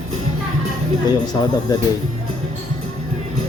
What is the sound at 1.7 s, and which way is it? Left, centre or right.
Speech, centre.